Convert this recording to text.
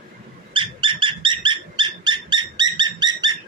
(no speech)